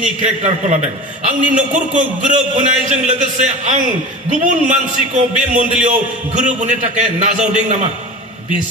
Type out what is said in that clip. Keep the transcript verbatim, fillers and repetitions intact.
केरेक्टारखौ लादों? आंनि न'खरखौ गोरोबहोनायजों लोगोसे आं गुबुन मानसिखौ बे मण्डलियाव गोरोबहोनो थाखाय नाजावदों नामा? बे।